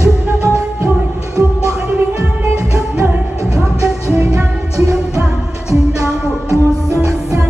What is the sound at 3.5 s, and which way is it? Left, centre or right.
Music, right.